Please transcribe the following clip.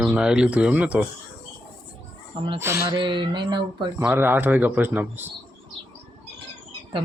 નાહી લીધું એમ ને તો. હમણાં તમારે નહીં નાવું પડે? મારે 8 વાગ્યા પછી ના.